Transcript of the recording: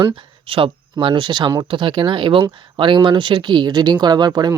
সব মানুষের সামর্থ্য থাকে না এবং অনেক মানুষের কি রিডিং করাবার পরে।